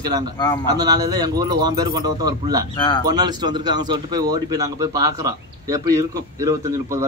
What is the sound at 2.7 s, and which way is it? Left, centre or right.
Speech, centre.